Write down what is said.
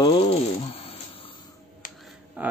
Oh.